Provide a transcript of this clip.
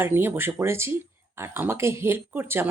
নিয়ে বসে পড়েছি, আর আমাকে হেল্প করছে আমার।